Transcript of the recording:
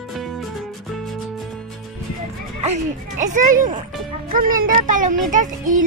Estoy comiendo palomitas y